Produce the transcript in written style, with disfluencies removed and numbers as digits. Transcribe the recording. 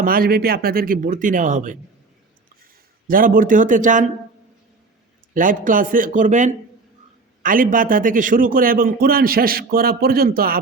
মাসব্যাপী আপনাদেরকে ভর্তি নেওয়া হবে। যারা ভর্তি হতে চান লাইভ ক্লাসে করবেন, আলিফ বাতা থেকে শুরু করে এবং কোরআন শেষ করা পর্যন্ত।